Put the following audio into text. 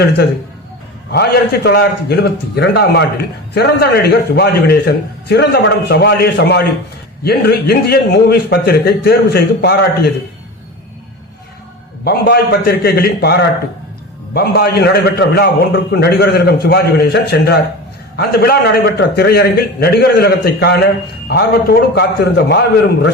தேர்ந்தெடுத்தது. 1972ஆம் ஆண்டில் சிறந்த நடிகர் சிவாஜி கணேசன், சிறந்த படம் சவாலே சமாளி என்று இந்தியன் மூவிஸ் பத்திரிகை தேர்வு செய்து பாராட்டியது. பம்பாய் பத்திரிகைகளின் பாராட்டு. பம்பாயில் நடைபெற்ற விழா ஒன்றுக்கு நடிகர் திலகம் சிவாஜி கணேசன் சென்றார். அந்த விழா நடைபெற்ற திரையரங்கில் நடிகர் திலகத்தை காண ஆர்வத்தோடு காத்திருந்த மாபெரும்